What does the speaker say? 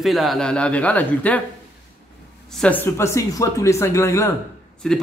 Fait la Avera, l'adultère, ça se passait une fois tous les 5 glinglins. C'était